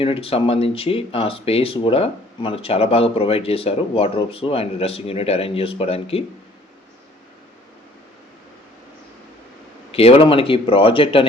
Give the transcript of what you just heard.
యూనిట్కి సంబంధించి స్పేస్ కూడా మనకు చాలా బాగా ప్రొవైడ్ చేశారు, wardrobes and dressing unit arrange చేసుకోవడానికి. కేవలం మనకి ప్రాజెక్ట్.